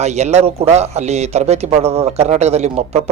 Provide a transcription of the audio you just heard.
ಎಲ್ಲರೂ ಕೂಡ ಅಲ್ಲಿ ತರಬೇತಿ ಮಾಡೋರು ಕರ್ನಾಟಕದಲ್ಲಿ.